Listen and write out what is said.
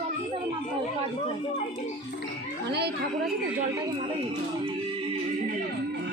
মানে এই ঠাকুর আছে তো, জলটাকে মাথায় নিতে হবে।